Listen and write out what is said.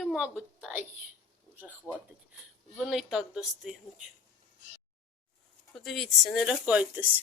Мабуть, та й вже хватить. Вони й так достигнуть. Подивіться, не лякайтесь.